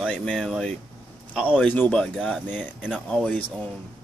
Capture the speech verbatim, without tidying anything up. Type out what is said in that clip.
Like, man, like I always knew about God, man, and I always um.